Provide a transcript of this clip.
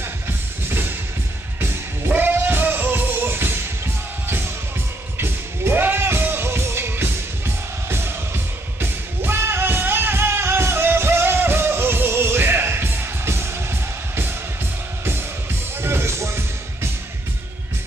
Whoa! Whoa! Whoa! Yeah. I know this one.